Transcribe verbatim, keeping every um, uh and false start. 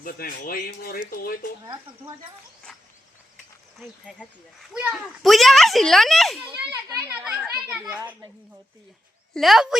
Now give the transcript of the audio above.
બધા હોય એમનો રહેતો હોય તો. પૂજા માસી, લો ને, લો.